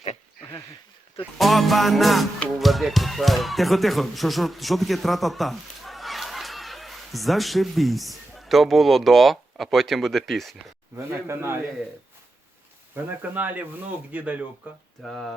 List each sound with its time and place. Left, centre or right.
1.4 s music: centre
2.6 s speech: centre
10.9 s a man's voice: right
13.3 s speech: right
15.0 s music: centre